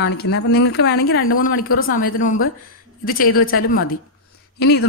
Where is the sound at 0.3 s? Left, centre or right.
Left.